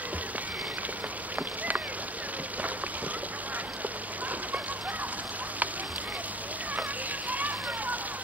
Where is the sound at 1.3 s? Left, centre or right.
Right.